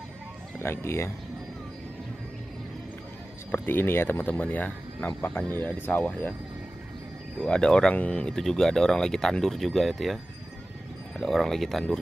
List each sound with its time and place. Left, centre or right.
0.6 s speech: left
3.5 s speech: left
7.3 s speech: centre
11.1 s speech: centre